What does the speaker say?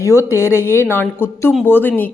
ஐயோ தேரையே, நான் குத்தும் போது நீ.